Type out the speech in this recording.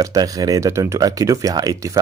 تغريدة تؤكد فيها اتفاق.